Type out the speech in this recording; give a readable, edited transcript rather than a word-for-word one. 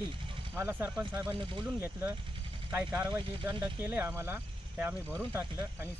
मला सरपंच साहेबांनी बोलून घेतलं, काही कारवाई जे दंड केले आम्हाला ते आम्ही भरून टाकलं आणि.